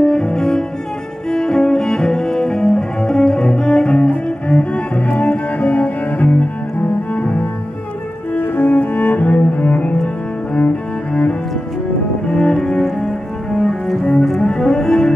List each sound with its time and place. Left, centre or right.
0.0 s cello: centre; by 6.5 s left
8.4 s cello: left
12.3 s cello: centre
13.6 s cello: centre
14.2 s double bass: centre